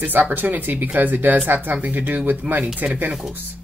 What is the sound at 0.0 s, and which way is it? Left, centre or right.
Speech, right.